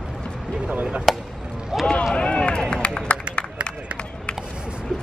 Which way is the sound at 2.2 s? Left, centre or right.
Left.